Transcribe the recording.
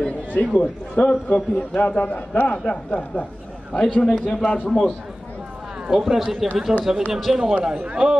Sigur, tot copii, da. Aici un exemplar frumos. Oprește-te în picior să vedem ce număr ai. Oh!